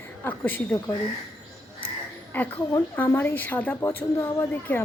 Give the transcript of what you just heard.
আকর্ষিত করে। এখন আমার এই সাদা পছন্দ হওয়া দেখে।